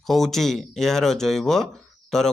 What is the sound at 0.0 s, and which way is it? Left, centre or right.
Speech, centre.